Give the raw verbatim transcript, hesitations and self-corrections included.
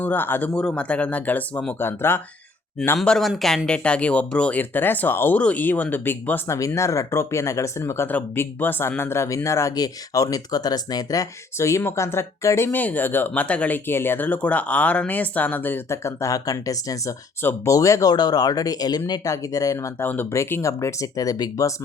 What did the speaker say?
ನೂರ ಹದಿಮೂರು ಮತಗಳನ್ನ ಗಳಿಸುವ ಮುಖಾಂತರ number one candidate ಆಗಿ ಒಬ್ಬರು ಇರ್ತಾರೆ. ಸೊ ಅವರು ಈ ಒಂದು ಬಿಗ್ ಬಾಸ್ನ ವಿನ್ನರ್ ಟ್ರೋಫಿಯನ್ನು ಗಳಿಸಿದ ಮುಖಾಂತರ ಬಿಗ್ ಬಾಸ್ ಹನ್ನೊಂದರ ವಿನ್ನರ್ ಆಗಿ ಅವ್ರು ನಿಂತ್ಕೋತಾರೆ ಸ್ನೇಹಿತರೆ. ಸೊ ಈ ಮುಖಾಂತರ ಕಡಿಮೆ ಗ- ಗ- ಮತಗಳಿಕೆಯಲ್ಲಿ, ಅದರಲ್ಲೂ ಕೂಡ ಆರನೇ ಸ್ಥಾನದಲ್ಲಿರ್ತಕ್ಕಂತಹ ಕಂಟೆಸ್ಟೆಂಟ್ಸ್ ಸೊ ಭವ್ಯಗೌಡ ಅವರು ಆಲ್ರೆಡಿ ಎಲಿಮಿನೇಟ್ ಆಗಿದ್ದಾರೆ ಎನ್ನುವಂಥ ಒಂದು ಬ್ರೇಕಿಂಗ್ ಅಪ್ಡೇಟ್ ಸಿಗ್ತಾ ಇದೆ ಬಿಗ್ ಬಾಸ್.